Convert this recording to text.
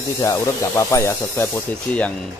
Tidak urut nggak apa-apa ya, sesuai posisi yang.